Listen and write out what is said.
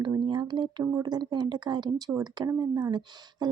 ദുനിയാവിൽ ഏറ്റവും കൂടുതൽ വേണ്ട കാര്യം ചോദിക്കണമെന്നാണ്.